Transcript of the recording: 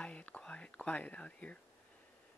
Quiet, quiet, quiet out here.